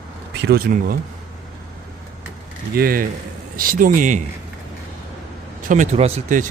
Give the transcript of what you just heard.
빌어주는 거. 이게 시동이 처음에 들어왔을 때.